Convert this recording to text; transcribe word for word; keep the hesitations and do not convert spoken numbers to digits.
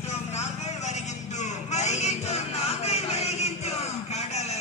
நாங்கள் வருகின்றோம். வருகின்றோம், நாங்கள் வருகின்றோம். கடல்.